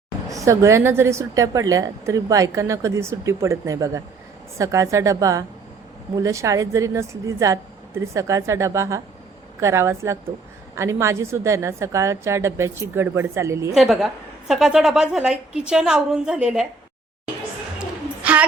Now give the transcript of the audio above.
सगळ्यांना जरी सुट्ट्या पडल्या तरी बायकांना कधी सुट्टी पडत नाही बघा. सकाळचा डबा, मुलं शाळेत जरी नसली जात तरी सकाळचा डबा हा करावाच लागतो. आणि माझी सुद्धा आहे ना सकाळच्या डब्याची गडबड चाललेली आहे. ते बघा, सकाळचा डबा झालाय, किचन आवरून झालेलं आहे. हा.